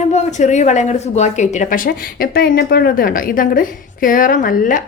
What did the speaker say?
അപ്പോൾ ചെറിയ വളയം അങ്ങോട്ട് സുഖമാക്കി ഇട്ടില്ല. പക്ഷേ ഇപ്പം എന്നെപ്പോലുള്ളത് കണ്ടോ, ഇതങ്ങോട്ട് കയറാൻ നല്ല